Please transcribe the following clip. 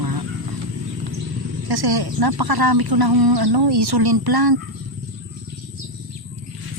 Kasi napakarami ko na hong insulin plant.